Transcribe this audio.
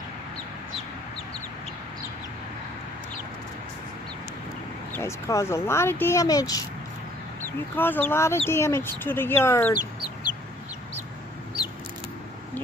You guys cause a lot of damage. You cause a lot of damage to the yard.